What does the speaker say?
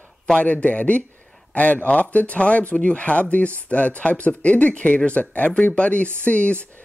Fine and dandy. And oftentimes when you have these types of indicators that everybody sees,